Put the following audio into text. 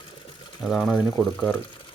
അതാണ് അതിന് കൊടുക്കാറ്.